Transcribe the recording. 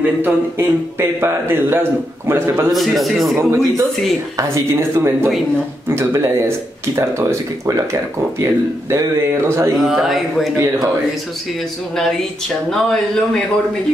Mentón en pepa de durazno, como las pepas de los duraznos son con huequitos, así tienes tu mentón. Uy, no. Entonces pues, la idea es quitar todo eso y que vuelva a quedar como piel de bebé rosadita. Ay, bueno, piel joven. Eso sí es una dicha, no, es lo mejor, mi.